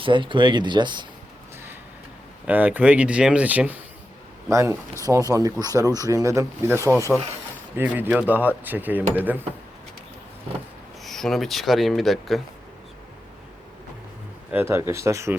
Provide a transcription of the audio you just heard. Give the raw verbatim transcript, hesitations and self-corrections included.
Ise köye gideceğiz. Ee, köye gideceğimiz için ben son son bir kuşları uçurayım dedim. Bir de son son bir video daha çekeyim dedim. Şunu bir çıkarayım bir dakika. Evet arkadaşlar, şu.